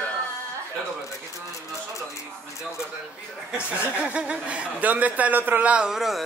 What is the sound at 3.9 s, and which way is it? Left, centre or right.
A man's voice, centre.